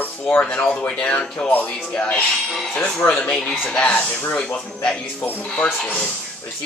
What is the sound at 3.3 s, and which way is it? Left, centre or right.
Speech, centre.